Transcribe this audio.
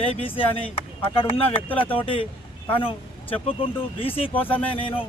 BC అని అక్కడున్న వ్యక్తులతోటి తను చెప్పుకుంటూ బీసీ కోసమే నేను.